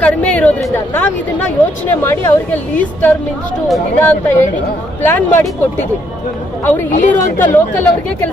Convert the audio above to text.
ಕಡಿಮೆ ಇರೋದ್ರಿಂದ ನಾವ್ ಇದನ್ನ ಯೋಚನೆ ಮಾಡಿ ಅವರಿಗೆ ಲೀಸ್ ಟರ್ಮ್ ಇಷ್ಟು ದಿನ ಅಂತ ಹೇಳಿ ಪ್ಲಾನ್ ಮಾಡಿ ಕೊಟ್ಟಿದ್ದೀವಿ. ಅವ್ರು ಇಲ್ಲಿರುವಂತ ಲೋಕಲ್ ಅವ್ರಿಗೆ ಕೆಲಸ.